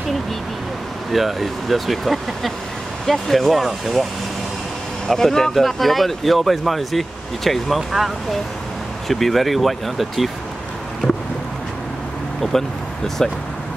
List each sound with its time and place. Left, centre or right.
1.1 s speech: centre
5.0 s speech: centre
11.0 s a sound: centre
12.5 s speech: centre